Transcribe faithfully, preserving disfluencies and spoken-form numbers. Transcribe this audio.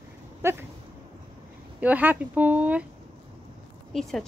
Look. You're a happy boy. He's such